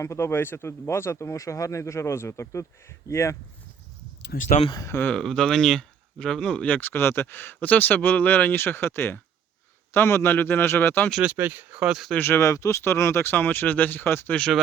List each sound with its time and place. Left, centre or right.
0.0 s speech: left
5.1 s speech: centre
6.7 s speech: left
11.2 s speech: right
11.8 s speech: centre
12.2 s speech: left
13.3 s speech: left
14.3 s speech: centre